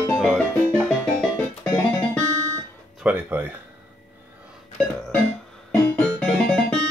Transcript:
Right. 20p.